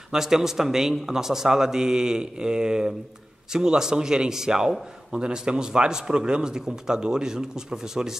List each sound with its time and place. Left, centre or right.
0.1 s a man's voice: centre